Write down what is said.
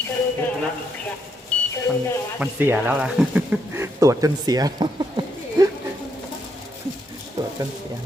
มันเสียแล้วล่ะ ตรวจจนเสีย ตรวจจนเสีย